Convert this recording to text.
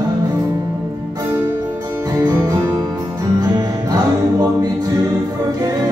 Now you want me to forget.